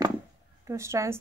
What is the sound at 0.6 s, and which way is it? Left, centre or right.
Speech, centre.